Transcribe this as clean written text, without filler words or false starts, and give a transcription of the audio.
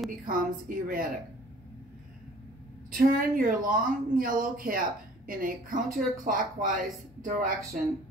Becomes erratic. Turn your long yellow cap in a counterclockwise direction.